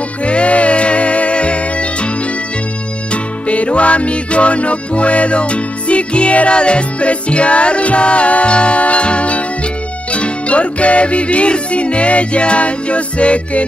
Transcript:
Mujer. Pero amigo, no puedo siquiera despreciarla, porque vivir sin ella yo sé que